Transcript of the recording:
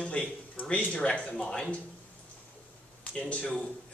Simply redirect the mind into